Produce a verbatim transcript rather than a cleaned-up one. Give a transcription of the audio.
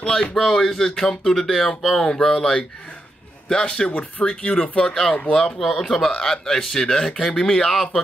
Like, bro, it's just come through the damn phone, bro. Like, that shit would freak you the fuck out, boy. I'm, I'm talking about, I, that shit, that can't be me. I'll fuck.